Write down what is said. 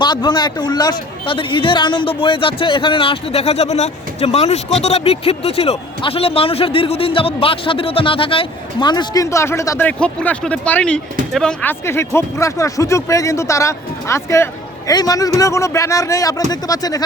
বাঁধ ভাঙা একটা উল্লাস, তাদের ঈদের আনন্দ বয়ে যাচ্ছে। এখানে না আসলে দেখা যাবে না যে মানুষ কতটা বিক্ষিপ্ত ছিল। আসলে মানুষের দীর্ঘদিন যাবৎ বাক স্বাধীনতা না থাকায় মানুষ কিন্তু আসলে তাদের এই ক্ষোভ প্রকাশ করতে পারেনি এবং আজকে সেই ক্ষোভ প্রকাশ করার সুযোগ পেয়ে কিন্তু তারা আজকে এই মানুষগুলোর কোনো ব্যানার নেই, আপনারা দেখতে পাচ্ছেন। এখানে।